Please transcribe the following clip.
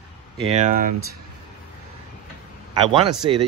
And I want to say that